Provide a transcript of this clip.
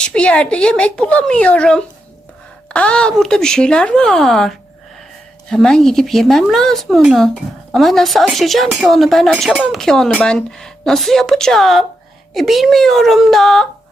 Hiçbir yerde yemek bulamıyorum. Aa, burada bir şeyler var. Hemen gidip yemem lazım onu. Ama nasıl açacağım ki onu? Ben açamam ki onu ben. Nasıl yapacağım? Bilmiyorum da.